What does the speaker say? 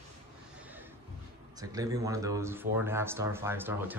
It's like living one of those 4.5 star, 5-star hotels.